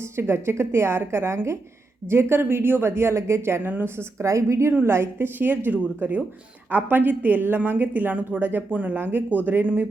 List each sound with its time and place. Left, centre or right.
0.2 s a woman's voice: right
4.8 s a woman's voice: right